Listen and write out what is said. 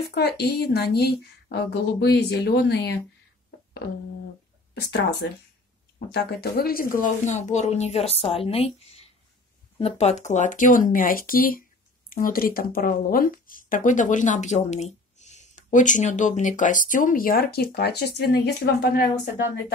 И на ней голубые, зеленые стразы. Вот так это выглядит. Головной убор универсальный. На подкладке он мягкий. Внутри там поролон. Такой довольно объемный. Очень удобный костюм, яркий, качественный. Если вам понравился данный